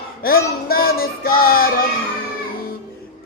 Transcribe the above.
എന്ന നിസ്കാരം.